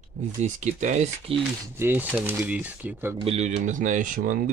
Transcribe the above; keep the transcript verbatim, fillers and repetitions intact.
Здесь китайский, здесь английский. Как бы людям, знающим английский.